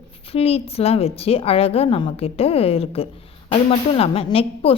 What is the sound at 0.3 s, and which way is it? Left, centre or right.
A woman's voice, left.